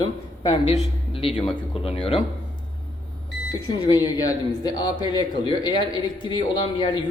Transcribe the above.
Ben bir lityum akü kullanıyorum. Üçüncü menüye geldiğimizde APL kalıyor. Eğer elektriği olan bir yerde